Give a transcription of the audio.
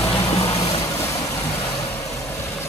(no speech)